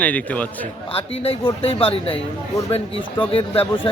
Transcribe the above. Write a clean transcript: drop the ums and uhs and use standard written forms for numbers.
নাই দেখতে পাচ্ছি। পার্টি নাই, করতেই পারি নাই, করবেন কি, স্টকের ব্যবসা।